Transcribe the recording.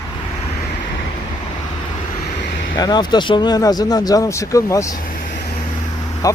Yani hafta sonu en azından canım sıkılmaz.